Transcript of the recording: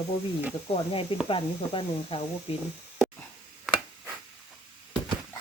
บ่บีก็ก้อนใหญ่เป็นปั่นอยู่เขาปั้นหนึ่งเขาบ่เป็น